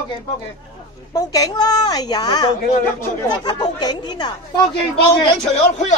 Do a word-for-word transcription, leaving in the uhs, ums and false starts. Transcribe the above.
警報警！報警啦！哎呀，報警啊！即刻報警添啊！報警！報警除咗區。